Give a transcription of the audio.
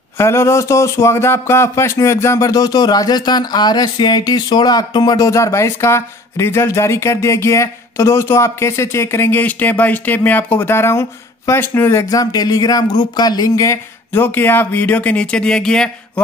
Hello दोस्तों, स्वागत है आपका first new exam पर। दोस्तों राजस्थान RSCIT 16 अक्टूबर 2022 का रिजल्ट जारी कर दिया गया है। तो दोस्तों आप कैसे चेक करेंगे, step by step मैं आपको बता रहा हूं। First news exam Telegram group का लिंक है जो कि आप वीडियो के नीचे दिया गया है।